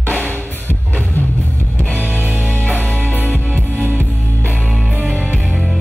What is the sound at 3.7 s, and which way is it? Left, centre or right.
Music, right.